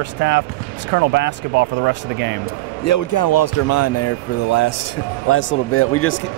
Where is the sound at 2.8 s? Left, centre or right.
Left.